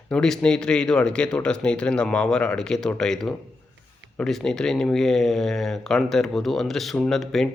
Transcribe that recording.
ನೋಡಿ ಸ್ನೇಹಿತರೆ, ಇದು ಅಡಿಕೆ ತೋಟ ಸ್ನೇಹಿತರೆ, ನಮ್ಮ ಮಾವರ ಅಡಿಕೆ ತೋಟ ಇದು. ನೋಡಿ ಸ್ನೇಹಿತರೆ, ನಿಮಗೆ ಕಾಣ್ತಾ ಇರ್ಬೋದು, ಅಂದರೆ ಸುಣ್ಣದ ಪೇಂಟ್.